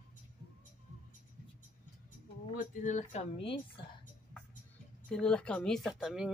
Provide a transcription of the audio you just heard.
Tiene las camisas. Tiene las camisas también.